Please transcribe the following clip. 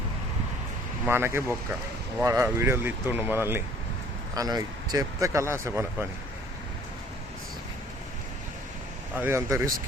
మనకే బొక్క. వాడు ఆ వీడియోలు తీస్తుండు మనల్ని అని చెప్తే కలాసే మన పని. అది అంత రిస్క్.